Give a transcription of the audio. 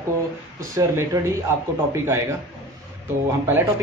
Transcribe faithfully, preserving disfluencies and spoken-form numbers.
आपको उससे रिलेटेड ही आपको टॉपिक आएगा। तो हम पहले टॉपिक।